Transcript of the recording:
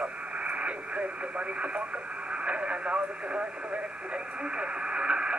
Ik kreeg het maar niet te pakken. En nou heb ik het uitgewerkt in één weekend.